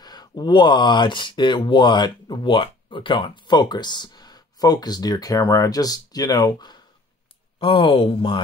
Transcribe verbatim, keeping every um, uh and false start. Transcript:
What? What? What? Come on, focus. Focus, dear camera. Just, you know, oh my.